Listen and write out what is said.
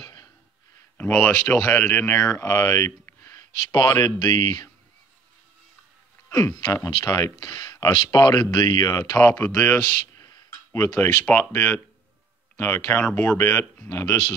And while I still had it in there, I spotted the, that one's tight. I spotted the top of this with a spot bit, counterbore bit. Now this is